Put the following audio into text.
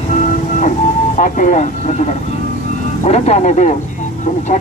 ಆತ್ಮೀಯ ಬಂಧುಗಳೇ, ಕುಡಿತ ಅನ್ನೋದು ಒಂದು.